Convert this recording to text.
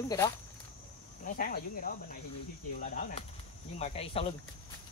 Cây đó nắng sáng là vướng cây đó, bên này thì nhiều khi chiều là đỡ nè, nhưng mà cây sau lưng.